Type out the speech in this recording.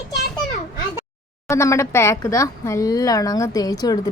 അപ്പോൾ നമ്മുടെ പാക്ക് ഇതാ നല്ലോണം അങ്ങ് തേച്ച് കൊടുത്തിട്ട്.